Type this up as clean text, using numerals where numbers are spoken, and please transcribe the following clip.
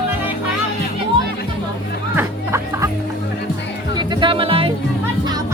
กิจกรรมอะไร